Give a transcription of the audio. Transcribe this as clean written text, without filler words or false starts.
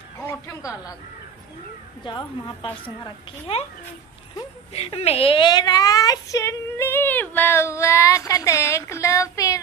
ओठम का अलग। जाओ, हमारे पर्स में रखी है। मेरा सुन्नी बउआ का देख लो फिर।